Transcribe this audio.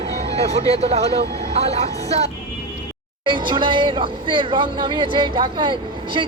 ফুটিয়ে তোলা হলো আল আকসা। এই জুলাইয়ে রক্তের রং নামিয়েছে এই ঢাকায়, সেই।